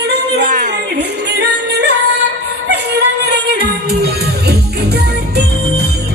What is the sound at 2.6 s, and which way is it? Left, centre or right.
Music, right.